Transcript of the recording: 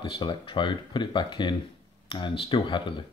This electrode, put it back in, and still had a